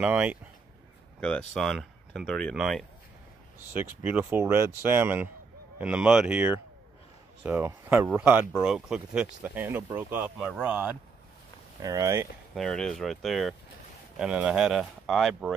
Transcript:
Night. Got that sun, 10:30 at night. Six beautiful red salmon in the mud here. So my rod broke. Look at this. The handle broke off my rod. All right, there it is right there. And then I had a eye break.